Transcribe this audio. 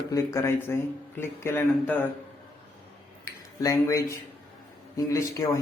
Click करायचं आहे. Click केल्यानंतर लँग्वेज इंग्लिश किंवा.